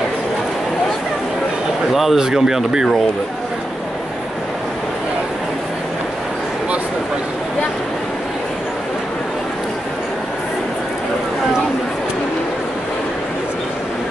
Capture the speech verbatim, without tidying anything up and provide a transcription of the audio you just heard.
A lot of this is gonna be on the B-roll, but. Yeah.